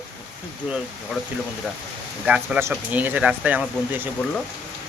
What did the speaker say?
প্রচুর জোরে ঝড় হচ্ছিলো বন্ধুরা, গাছপালা সব ভেঙে গেছে রাস্তায়। আমার বন্ধু এসে বললো।